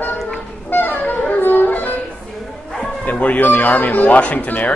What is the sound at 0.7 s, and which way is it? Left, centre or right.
Music, left.